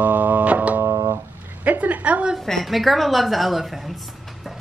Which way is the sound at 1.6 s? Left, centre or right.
Right.